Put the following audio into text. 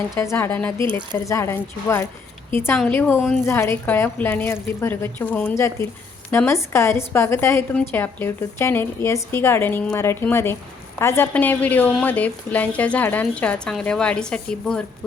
झाडांना दिले तर झाडांची वाढ ही चांगली होऊन झाडे कळ्या फुलांनी अगदी भरगच्च होऊन जातील. नमस्कार, स्वागत आहे तुमचे आपले YouTube channel SP gardening मराठीमध्ये. आज आपण या व्हिडिओमध्ये फुलांच्या झाडांच्या चांगल्या वाढीसाठी भरपूर.